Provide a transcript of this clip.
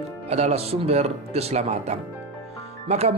adalah sumber keselamatan. Maka